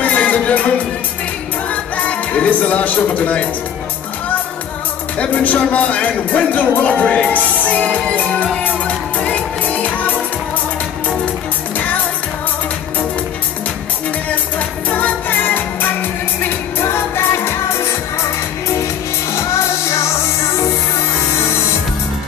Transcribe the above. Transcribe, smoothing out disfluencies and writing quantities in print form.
Ladies and gentlemen, it is the last show for tonight. Evelyn Sharma and Wendell Rodricks.